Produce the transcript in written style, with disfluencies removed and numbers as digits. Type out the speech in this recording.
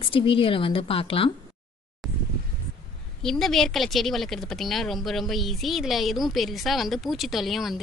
Next வீடியோவில் வந்து பார்க்கலாம். இந்த வேர்க்கடலை செடி வளர்க்குறது பார்த்திங்கன்னா ரொம்ப ரொம்ப ஈஸி. இதில் எதுவும் பெருசாக வந்து பூச்சி தொல்லையும் வந்து.